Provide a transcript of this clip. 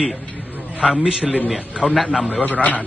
ทางมิชลินเนี่ยเขาแนะนำเลยว่าเป็นร้านอาหาร